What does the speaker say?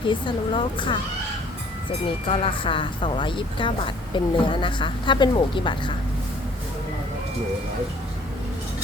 พิษณุโลกค่ะ เซตนี้ก็ราคา 229 บาท เป็นเนื้อนะคะ ถ้าเป็นหมูกี่บาทคะ หมูร้อย